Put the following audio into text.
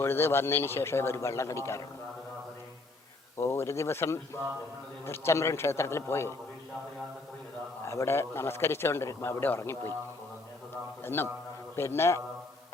തൊഴുത് വന്നതിന് ശേഷം ഒരു വെള്ളം കടിക്കാറുള്ളൂ. അപ്പോൾ ഒരു ദിവസം തൃച്ചംബരം ക്ഷേത്രത്തിൽ പോയി അവിടെ നമസ്കരിച്ചുകൊണ്ടിരിക്കുമ്പോൾ അവിടെ ഉറങ്ങിപ്പോയി എന്നും പിന്നെ.